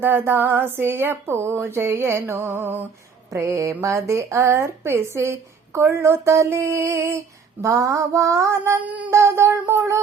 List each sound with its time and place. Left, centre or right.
0.0 s speech: right
3.3 s speech: right